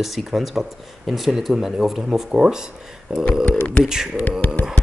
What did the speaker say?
Sequence, but infinitely many of them, of course, which